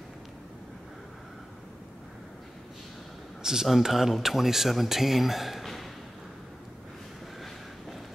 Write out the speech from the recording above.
This is Untitled 2017.